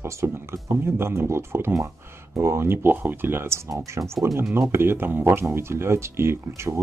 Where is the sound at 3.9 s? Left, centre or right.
Right.